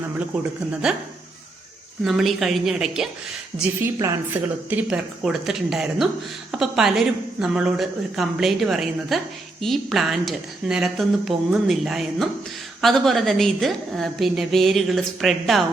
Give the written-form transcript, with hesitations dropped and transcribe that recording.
നമ്മൾ കൊടുക്കുന്നത്. നമ്മൾ ഈ കഴിഞ്ഞ ഇടയ്ക്ക് ജിഫി പ്ലാന്റ്സുകൾ ഒത്തിരി പേർക്ക് കൊടുത്തിട്ടുണ്ടായിരുന്നു. അപ്പോൾ പലരും നമ്മളോട് ഒരു കംപ്ലൈൻറ്റ് പറയുന്നത് ഈ പ്ലാന്റ് നിലത്തുനിന്ന് പൊങ്ങുന്നില്ല എന്നും അതുപോലെ തന്നെ ഇത് പിന്നെ വേരുകൾ സ്പ്രെഡാവും.